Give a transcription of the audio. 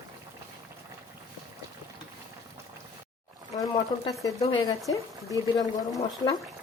আমার মটনটা সেদ্ধ হয়ে গেছে, দিয়ে দিলাম গরম মশলা।